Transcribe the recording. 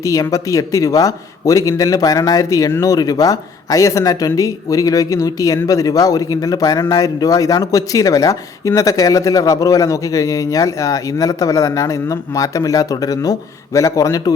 188 രൂപ, ഒരു കിൻഡലിന് 18,800 രൂപ. ISNR 20 ഒരു കിലോയ്ക്ക് 180 രൂപ, ഒരു കിൻഡലിന് 18,000 രൂപ. ഇതാണ് കൊച്ചിയിലെ വില. ഇന്നത്തെ കേരളത്തിലെ റബ്ബർ വില നോക്കിക്കഴിഞ്ഞ് കഴിഞ്ഞാൽ ഇന്നലത്തെ വില തന്നെയാണ്, ഇന്നും മാറ്റമില്ലാതെ തുടരുന്നു. വില കുറഞ്ഞിട്ടും.